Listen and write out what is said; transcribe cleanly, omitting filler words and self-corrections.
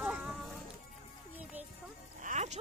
ये देखो।